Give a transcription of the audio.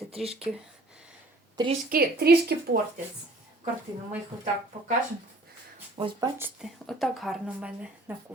Трішки, трішки, трішки портять картину. Ми їх отак покажемо. Ось бачите, отак гарно в мене на кухні.